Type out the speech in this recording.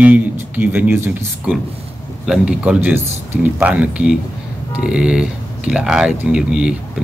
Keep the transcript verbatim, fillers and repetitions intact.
Ki venues ki school lan ki colleges tinggi pan ki te kila ai tinggi ngi.